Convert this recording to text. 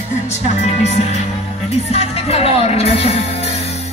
Ciao. Elisa, Elisa. Che calore.